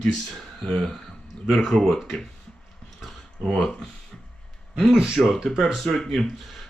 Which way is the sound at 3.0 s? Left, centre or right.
Centre.